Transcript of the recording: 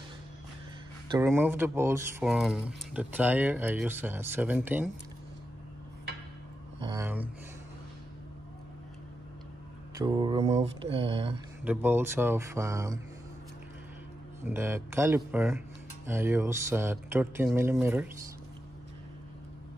To remove the bolts from the tire, I use a 17. To remove the bolts of the caliper, I use 13 millimeters.